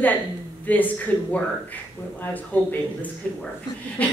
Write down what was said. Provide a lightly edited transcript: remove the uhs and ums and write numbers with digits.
That this could work. Well, I was hoping this could work.